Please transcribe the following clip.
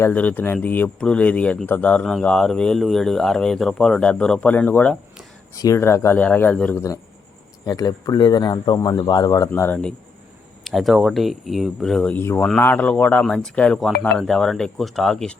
దొరుకుతున్నాయి. ఎప్పుడూ లేదు ఎంత దారుణంగా. 6,000, 7, 65 రూపాయలు, 70 రూపాయలు అండి కూడా సీడ్ రకాలు ఎర్రగాయలు దొరుకుతున్నాయి. ఇట్లా ఎప్పుడు లేదని ఎంతోమంది బాధపడుతున్నారండి. అయితే ఒకటి ఈ ఉన్న ఆటలు కూడా మంచి కాయలు కొంటున్నారంటే ఎవరంటే ఎక్కువ స్టాకిస్ట్.